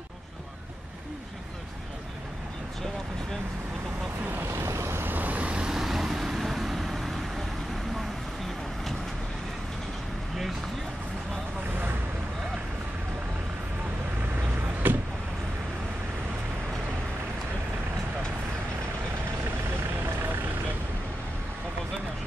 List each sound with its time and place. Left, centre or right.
4.6 s vehicle: right
5.0 s vehicle: right
5.4 s vehicle: centre
14.8 s vehicle: right